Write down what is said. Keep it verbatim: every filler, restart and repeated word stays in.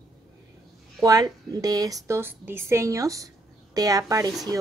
Cuál de estos diseños te ha parecido.